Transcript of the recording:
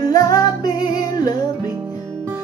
Love me, love me.